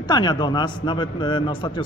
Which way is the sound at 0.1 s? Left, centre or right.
Centre.